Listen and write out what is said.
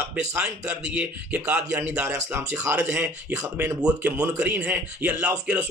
पे साइन कर दिए कि कादियानी दायरा इस्लाम से खारिज हैं, ये ख़त्म नबूवत के मुनकरीन हैं, ये अल्लाह उसके रसूल।